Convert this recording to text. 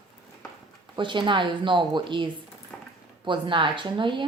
Починаю знову із позначеної.